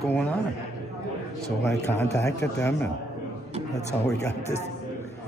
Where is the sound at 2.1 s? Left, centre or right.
Centre.